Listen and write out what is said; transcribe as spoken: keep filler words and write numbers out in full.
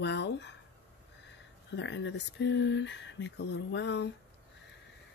Well, other end of the spoon, make a little well.